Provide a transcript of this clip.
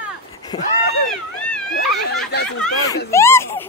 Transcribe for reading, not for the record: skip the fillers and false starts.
Se asustó, se asustó.